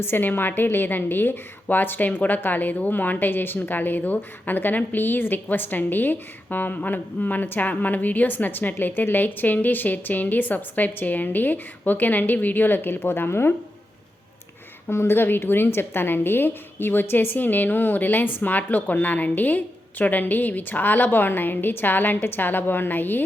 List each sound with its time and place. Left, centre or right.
0.0 s a woman's voice: left
14.8 s a woman's voice: left